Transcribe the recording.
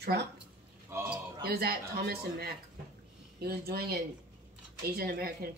Trump. Oh. He was at Thomas and Mack. He was doing an Asian American.